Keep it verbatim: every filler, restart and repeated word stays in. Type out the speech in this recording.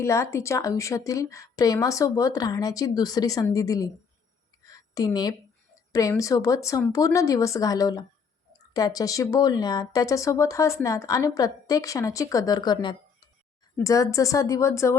तिला तिच्या आयुष्यातील प्रेमासोबत राहण्याची दुसरी संधी दिली. तिने प्रेमसोबत संपूर्ण दिवस घालवला. त्याच्याशी बोलण्यात, त्याच्यासोबत हसण्यात आणि प्रत्येक क्षणाची कदर करण्यात. जसजसा दिवस जवळ.